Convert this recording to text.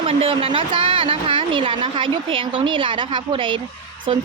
เหมือนเดิมแล้วเนาะจ้านะคะ นี่แหละนะคะยุบแผงตรงนี้แหละนะคะ ผู้ใดสน